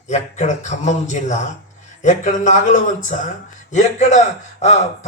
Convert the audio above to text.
ఎక్కడ ఖమ్మం జిల్లా, ఎక్కడ నాగులవంచ, ఎక్కడ.